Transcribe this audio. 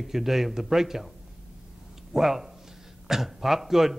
Day of the breakout. Well, Pop Good.